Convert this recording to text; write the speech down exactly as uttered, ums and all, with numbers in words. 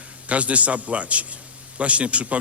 Każdy sam płaci. Właśnie przypomnę.